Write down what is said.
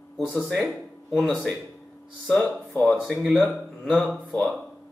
Usse, unse. Sa for singular, na for